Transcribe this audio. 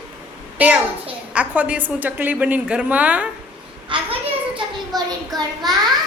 ટેવ. છે. આખો દિવસ હું ચકલી બનીને ઘરમાં. આખો દિવસ હું ચકલી બનીને ઘરમાં.